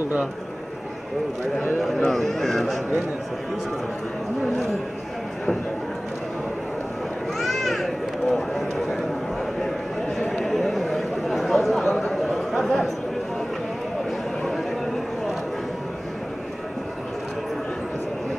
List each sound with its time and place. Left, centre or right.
1.8 s speech: centre
4.4 s speech: centre
7.3 s run: centre
9.6 s a sound: centre